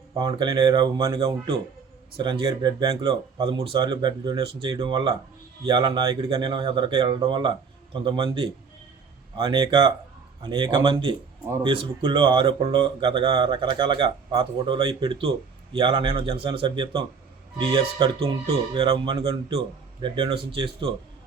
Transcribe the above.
పవన్ కళ్యాణ్ గారి అభిమానిగా ఉంటూ చిరంజీవి గారి బ్లడ్ బ్యాంకులో 13 సార్లు బ్లడ్ డొనేషన్ చేయడం వల్ల ఇవాళ నాయకుడిగా నేను ఎదరికి వెళ్ళడం వల్ల కొంతమంది అనేక అనేక మంది ఫేస్బుక్లో ఆరోపణలు గతగా రకరకాలుగా పాత ఫోటోలు అవి పెడుతూ ఇవాళ నేను జనసేన సభ్యత్వం 3 ఇయర్స్ కడుతూ ఉంటూ వీర అభిమానిగా ఉంటూ బ్లడ్ డొనేషన్ చేస్తూ.